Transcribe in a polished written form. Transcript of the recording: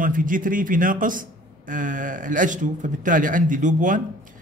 في G 3 في ناقص ال H 2. فبالتالي عندي loop 1.